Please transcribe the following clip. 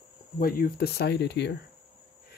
What you've decided here.